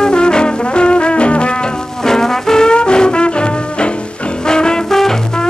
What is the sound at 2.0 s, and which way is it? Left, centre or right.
Music, centre.